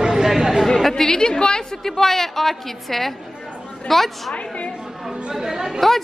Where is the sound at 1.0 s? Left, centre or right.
Left.